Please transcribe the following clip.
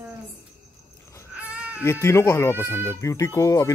ये तीनों को हलवा पसंद है, ब्यूटी को अभी।